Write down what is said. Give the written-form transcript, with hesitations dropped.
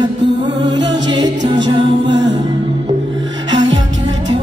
굳어지더 좋아. 하얗게 날.